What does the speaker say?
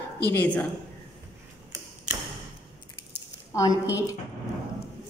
eraser on it.